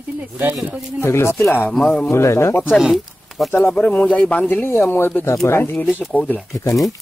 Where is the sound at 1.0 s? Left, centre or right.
Left.